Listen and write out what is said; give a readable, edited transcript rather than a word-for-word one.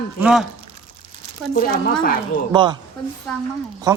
เนาะ เพิ่น ผู้ใดเอามาฝากลูก บ่ เพิ่นสั่งมาให้ ของ